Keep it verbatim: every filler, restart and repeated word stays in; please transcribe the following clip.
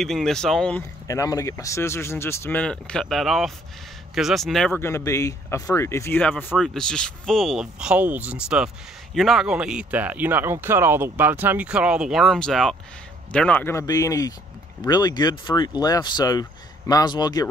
Leaving this on, and I'm gonna get my scissors in just a minute and cut that off, because that's never gonna be a fruit. If you have a fruit that's just full of holes and stuff, you're not gonna eat that. You're not gonna cut all the, by the time you cut all the worms out, they're not gonna be any really good fruit left, so might as well get